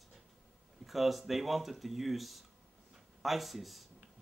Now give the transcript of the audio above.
Because they wanted to use ISIS.